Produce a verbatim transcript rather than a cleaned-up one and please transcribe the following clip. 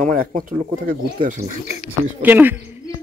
আমার একমাত্র লক্ষ্য থাকে ঘুরতে আসে না। কেন?